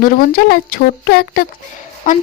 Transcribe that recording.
সুন্দরবন জেলার ছোট্ট একটা।